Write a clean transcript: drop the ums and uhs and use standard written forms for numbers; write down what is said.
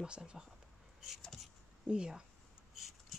Mach's einfach ab. Ja.